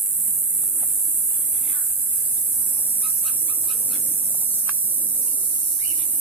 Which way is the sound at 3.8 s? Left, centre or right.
Left.